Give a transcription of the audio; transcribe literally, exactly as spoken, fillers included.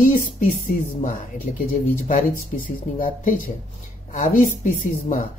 સ્પીસીઝમાં, એટલે કે જે વીજભારિત સ્પીસીઝની વાત થઈ છે, આવી સ્પીસીઝમાં.